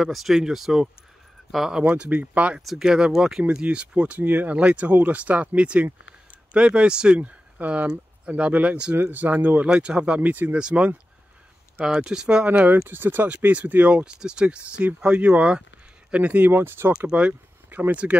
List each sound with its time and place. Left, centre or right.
0.0 s speech: centre
1.8 s speech: centre
2.6 s speech: centre
3.4 s speech: centre
8.9 s speech: right
9.7 s speech: centre
12.5 s speech: right
12.8 s speech: right
16.4 s speech: right
17.1 s speech: right
17.6 s a sound: right